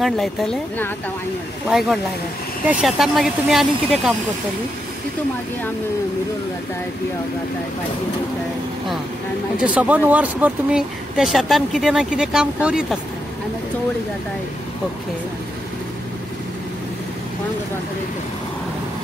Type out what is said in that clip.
लायतले? ना, आतां वांयगण. वायगण लायता. त्या शेतान मागीर तुमी आनी कितें काम करतली? तितू मागीर आमी मिरोल घाताय, पियाव घाताय, भाजी रोयताय. म्हणजे सबंद वर्सभर तुमी त्या शेतान कितें ना कितें काम करीत आसता. आनी मागीर चवळी घाताय. ओके. कोण रोयताय.